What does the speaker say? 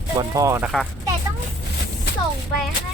วันพ่อนะคะ แต่ต้องส่งไปให้